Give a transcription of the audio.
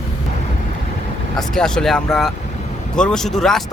আজকে আসলে আমরা ঘুরবো শুধু রাস্তা।